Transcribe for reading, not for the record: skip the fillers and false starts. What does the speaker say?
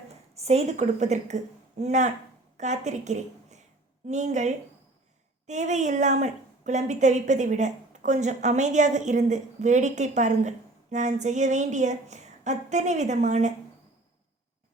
செய்து கொடுப்பதற்கு நான் காத்திருக்கிறேன். நீங்கள் தேவையில்லாமல் குழம்பி தவிப்பதை விட கொஞ்சம் அமைதியாக இருந்து வேடிக்கை பாருங்கள். நான் செய்ய வேண்டிய அத்தனை விதமான.